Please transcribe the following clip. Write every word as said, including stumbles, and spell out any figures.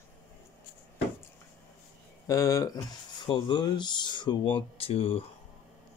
Uh, for those who want to.